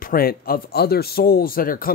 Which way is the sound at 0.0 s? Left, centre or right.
Left.